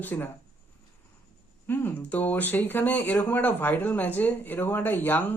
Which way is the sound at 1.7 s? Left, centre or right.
Left.